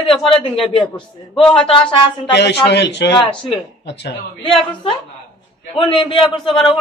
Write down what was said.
পরের দিন গিয়ে বিয়ে করছে। বউ হয়তো আশা আছেন। হ্যাঁ, শুয়ে। আচ্ছা, বিয়ে করছে, উনি বিয়ে করছে।